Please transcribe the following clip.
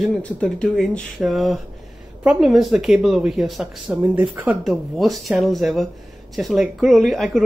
It's a 32-inch. Problem is the cable over here sucks. I mean, they've got the worst channels ever. Just like I could